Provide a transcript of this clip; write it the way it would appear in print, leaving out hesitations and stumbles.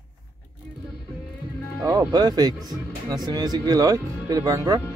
Oh, perfect. That's the music we like. Bit of Bhangra.